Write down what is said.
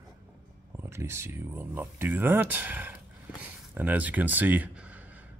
Or at least you will not do that. And as you can see,